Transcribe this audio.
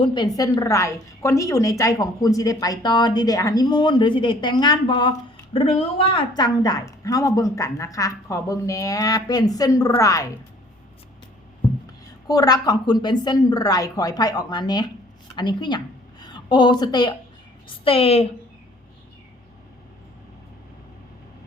คุณเป็นเช่นไร คนที่อยู่ในใจของคุณสิได้ไปต่อ สิได้ฮันนีมูน หรือสิได้แต่งงานบ่ หรือว่าจั่งใด เฮามาเบิ่งกันนะคะ ขอเบิ่งแหน่ เป็นเช่นไร คู่รักของคุณเป็นเช่นไร ขอให้ไพ่ออกมาแหน่ อันนี้คือหยัง โอ้ stay